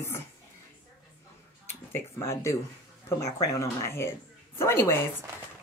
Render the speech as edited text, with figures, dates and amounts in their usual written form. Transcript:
Fix my do. Put my crown on my head. So anyways.